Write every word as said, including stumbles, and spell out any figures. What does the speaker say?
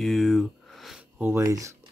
You always.